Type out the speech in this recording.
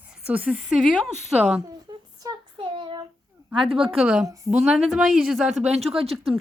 Sosis seviyor musun? Çok severim. Hadi bakalım. Bunları ne zaman yiyeceğiz artık? Ben çok acıktım.